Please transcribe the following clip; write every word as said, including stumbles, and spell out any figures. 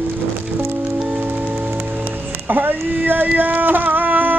哎呀呀！